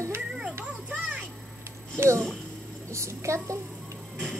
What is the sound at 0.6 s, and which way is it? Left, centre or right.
Children playing, right.